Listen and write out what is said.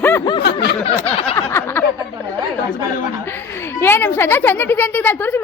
ಏ, ನಮ್ ಶ್ರದ್ಧಾ ಚಂದ ಡಿಸೈನ್ ತೆಗ್ದಾಳ, ತೋರಿಸಿ.